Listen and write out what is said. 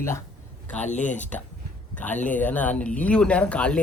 இல்லை, காலையிலே எழுந்துச்சிட்டா. காலையிலே, ஏன்னா அந்த லீவு நேரம் காலையிலே.